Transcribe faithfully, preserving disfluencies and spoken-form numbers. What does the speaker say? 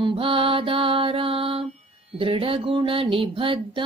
कुम्भादारां दृढगुणनिबद्धां।